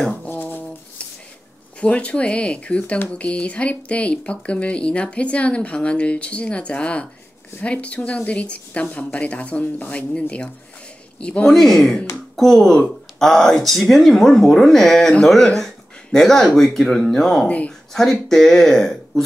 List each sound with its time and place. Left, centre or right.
0.3 s a sound: left
1.8 s speech: centre
11.5 s speech: centre
17.5 s speech: centre
17.9 s speech: centre